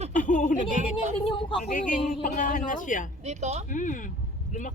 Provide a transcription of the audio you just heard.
Oo, Ganyan, ganyan din yung mukha ko. Nagiging pangahan na siya. Dito? Lumaki.